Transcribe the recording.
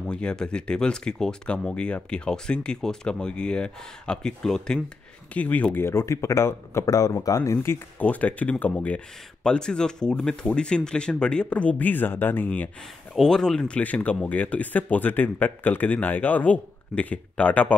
हुई है, वेजिटेबल्स की कॉस्ट कम हो गई है, आपकी हाउसिंग की कॉस्ट कम हो गई है, आपकी क्लोथिंग की भी हो गई है, रोटी कपड़ा और मकान, इनकी कॉस्ट एक्चुअली में कम हो गई है। पल्सेस और फूड में थोड़ी सी इन्फ्लेशन बढ़ी है पर वो भी ज़्यादा नहीं है, ओवरऑल इन्फ्लेशन कम हो गया है, तो इससे पॉजिटिव इंपैक्ट कल के दिन आएगा। और वो देखिए टाटा।